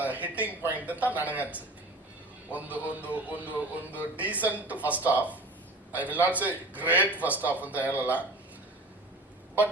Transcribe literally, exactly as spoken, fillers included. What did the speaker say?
Hitting point ಅಂತ ನನಗನ್ಸುತ್ತೆ. ಒಂದು ಒಂದು ಒಂದು ಒಂದು decent first half. I will not say great first half ಅಂತ ಹೇಳಲ್ಲ. ಬಟ್.